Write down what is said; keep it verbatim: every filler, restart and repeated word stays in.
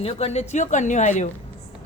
કન્યો કન્યો ચિયો કન્યો હાર્યો.